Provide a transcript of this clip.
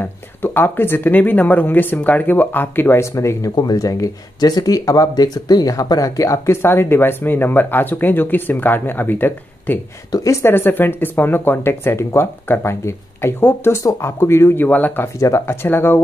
तो आपके जितने भी नंबर होंगे सिम कार्ड के वो आपके डिवाइस में देखने को मिल जाएंगे। जैसे कि अब आप देख सकते हो यहाँ पर आके आपके सारे डिवाइस में नंबर आ चुके हैं जो कि सिम कार्ड में अभी तक थे। तो इस तरह से फ्रेंड्स इस फोन में कॉन्टैक्ट सेटिंग को आप कर पाएंगे। I hope दोस्तों आपको वीडियो ये वाला काफी ज्यादा अच्छा लगा होगा।